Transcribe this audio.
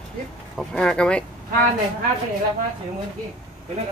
เอาผ้ากันไหม ผ้าเนี่ย ผ้าเนี่ย แล้วผ้าถือมือกี้